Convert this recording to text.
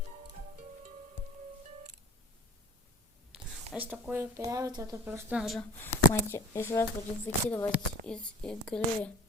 Если такое появится, то просто нажимаете, если вас будет выкидывать из игры.